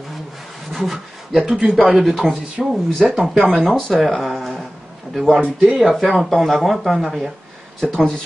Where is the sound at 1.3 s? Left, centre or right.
Right.